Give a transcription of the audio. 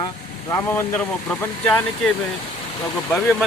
రామ మందిరము ప్రపంచానికి ఒక భవ్య.